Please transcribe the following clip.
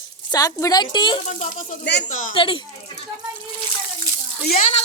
ಸಾಕ್ ಬಿಡಟ್ಟಿ. ತಡಿ. ಏನ?